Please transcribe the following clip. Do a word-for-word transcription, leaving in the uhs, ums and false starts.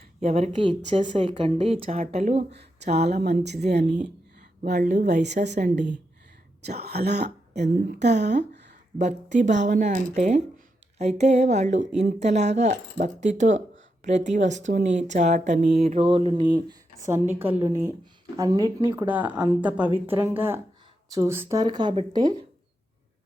ఎవరికి ఇచ్చేసేయకండి చాటలు, చాలా మంచిది అని. వాళ్ళు వైశాస్ అండి. చాలా ఎంత భక్తి భావన అంటే, అయితే వాళ్ళు ఇంతలాగా భక్తితో ప్రతి వస్తువుని, చాటని, రోలుని, సన్నికల్లుని అన్నిటినీ కూడా అంత పవిత్రంగా చూస్తారు కాబట్టే.